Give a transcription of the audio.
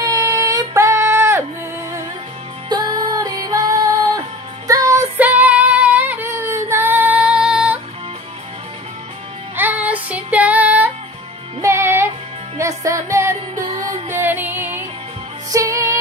番取り戻せるの。明日目が覚めるのに。